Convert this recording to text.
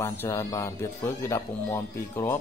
បានច្រើន។ បាទរបៀបធ្វើគឺដាក់ពងមាន់2គ្រាប់។